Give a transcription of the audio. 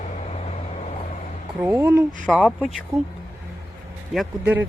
Крону, шапочку, як у.